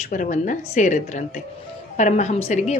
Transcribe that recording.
ಸೇರಿದ್ರಂತೆ. ಪರಮಹಂಸರಿಗೆ.